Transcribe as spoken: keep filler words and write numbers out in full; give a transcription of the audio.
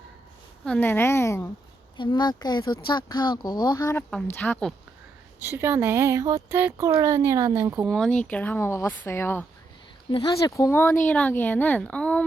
오늘은 덴마크에 도착하고 하룻밤 자고 주변에 호텔 콜론이라는 공원이 있길래 한번 와봤어요. 근데 사실 공원이라기에는.